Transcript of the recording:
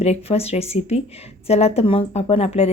Breakfast recipe. चला तर मग आपण आपल्या.